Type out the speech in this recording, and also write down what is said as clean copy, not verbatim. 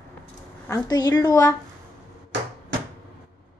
앙뚜 일로 와.